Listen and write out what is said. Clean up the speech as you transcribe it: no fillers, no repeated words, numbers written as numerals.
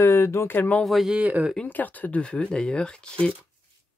Donc elle m'a envoyé une carte de vœux d'ailleurs qui est